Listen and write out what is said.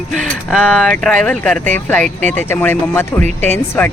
Travel करते फ्लाईटने, त्याच्यामुळे mamma थोडी टेन्स वाटते.